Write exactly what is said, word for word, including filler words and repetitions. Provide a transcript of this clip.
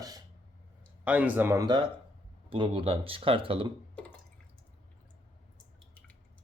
Aynı zamanda bunu buradan çıkartalım.